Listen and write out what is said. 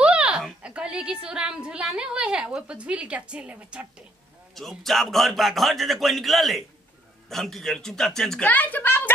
कहली कि सुराम झूला नहीं होय है, ओइ पर झूल के चलि लेबै चट्टे। चुपचाप घर पर, घर से कोई निकलल है हम की करू, चुपचाप चेंज कर। जाइ छै बाबू।